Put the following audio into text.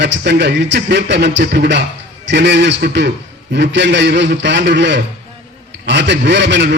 ఖచ్చితంగా ఇచ్చి తీరుతామని చెప్పి కూడా తెలియజేసుకుంటూ, ముఖ్యంగా ఈరోజు తాండూరులో అతి ఘోరమైన.